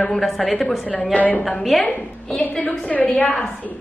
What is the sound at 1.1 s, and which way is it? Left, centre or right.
Speech, left.